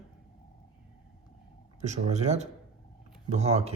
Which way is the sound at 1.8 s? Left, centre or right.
Right.